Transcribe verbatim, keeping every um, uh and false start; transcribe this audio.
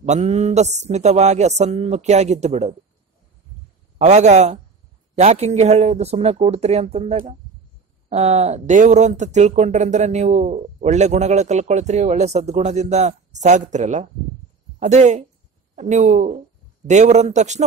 ಮಂದಸ್ಮಿತವಾಗಿ ಅಸನ್ಮುಖಿಯಾಗಿದ್ದು ಬಿಡೋದು. ಅವಾಗ ಯಾಕೆ ಹಿಂಗೆ ಹೇಳೋದು ಸುಮ್ಮನೆ ಕೂಡ್ತೀರಿ ಅಂತಂದಾಗ, ಆ ದೇವರು ಅಂತ ತಿಳ್ಕೊಂಡ್ರೆ ಅಂದ್ರೆ ನೀವು ಒಳ್ಳೆ ಗುಣಗಳ ಕಲ್ಕೊಳ್ತೀರಿ, ಒಳ್ಳೆ ಸದ್ಗುಣದಿಂದ ಸಾಗ್ತಿರಲ್ಲ. ಅದೇ ನೀವು ದೇವರಂದ ತಕ್ಷಣ.